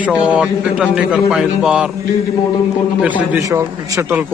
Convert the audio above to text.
Shot return नहीं कर पाए इस बार, फिर सीधी शॉट शटल को।